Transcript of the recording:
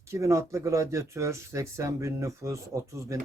2000 atlı gladyatör, 80 bin nüfus, 30 bin.